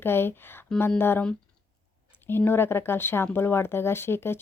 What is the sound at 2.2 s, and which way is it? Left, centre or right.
Speech, left.